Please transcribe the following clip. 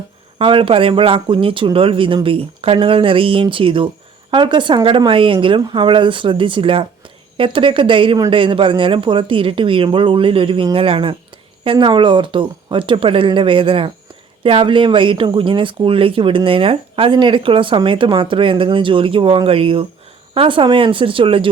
അവൾ പറയുമ്പോൾ ആ കുഞ്ഞു ചുണ്ടുകൾ വിതുമ്പി, കണ്ണുകൾ നിറയുകയും ചെയ്തു. അവൾക്ക് സങ്കടമായി എങ്കിലും അവളത് ശ്രദ്ധിച്ചില്ല. എത്രയൊക്കെ ധൈര്യമുണ്ട് എന്ന് പറഞ്ഞാലും പുറത്ത് ഇരുട്ട് വീഴുമ്പോൾ ഉള്ളിലൊരു വിങ്ങലാണ് എന്നവൾ ഓർത്തു. ഒറ്റപ്പെടലിന്റെ വേദന. രാവിലെയും വൈകിട്ടും കുഞ്ഞിനെ സ്കൂളിലേക്ക് വിടുന്നതിനാൽ അതിനിടയ്ക്കുള്ള സമയത്ത് മാത്രമേ എന്തെങ്കിലും ജോലിക്ക് പോകാൻ കഴിയൂ. ആ സമയം അനുസരിച്ചുള്ള.